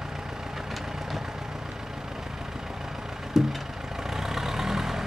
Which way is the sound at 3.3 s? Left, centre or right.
Centre.